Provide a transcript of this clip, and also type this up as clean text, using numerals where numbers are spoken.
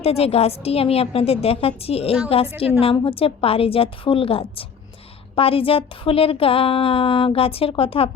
যে গাছটি আমি আপনাদের দেখাচ্ছি, এই গাছটির নাম হচ্ছে পারিজাত ফুল গাছ। পারিজাত ফুলের গাছের কথা।